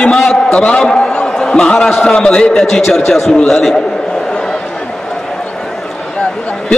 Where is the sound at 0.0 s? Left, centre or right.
Centre.